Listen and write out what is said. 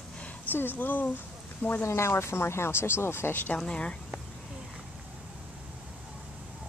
This is a little more than an hour from our house. There's a little fish down there.